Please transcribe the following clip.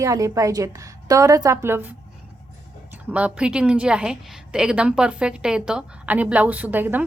आले पाहिजेत, तरच आपलं फिटिंग जे आहे ते एकदम परफेक्ट येतं आणि ब्लाऊजसुद्धा एकदम.